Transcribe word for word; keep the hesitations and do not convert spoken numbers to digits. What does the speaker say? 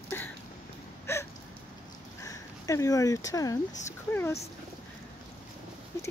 Everywhere you turn, squirrels.